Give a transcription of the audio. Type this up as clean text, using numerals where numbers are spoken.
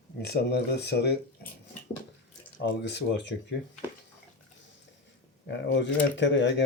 İnsanlarda sarı algısı var çünkü. Yani orijinal tereyağı.